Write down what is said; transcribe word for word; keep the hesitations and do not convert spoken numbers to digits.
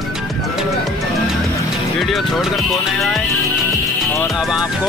Video छोड़कर कौन आए और अब आपको।